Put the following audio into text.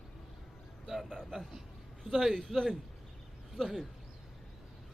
দাঁড়ান দাঁড়ান দাঁড়ান, সোজা হয়নি, সোজা হয়নি, সোজা হয়নি।